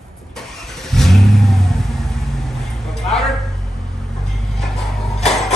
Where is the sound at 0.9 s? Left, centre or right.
Centre.